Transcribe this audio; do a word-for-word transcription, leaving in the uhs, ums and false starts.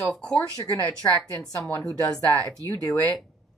So of course you're gonna attract in someone who does that if you do it.